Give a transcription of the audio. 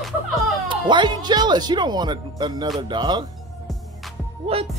Why are you jealous? You don't want another dog. What?